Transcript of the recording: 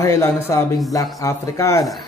Dahil ang nasabing Black African.